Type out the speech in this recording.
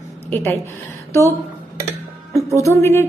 এটাই। তো প্রথম দিনের।